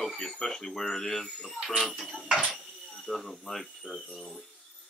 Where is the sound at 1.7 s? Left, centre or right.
Centre.